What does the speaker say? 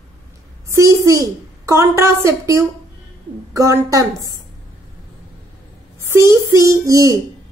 CC contraceptive condoms. CCE.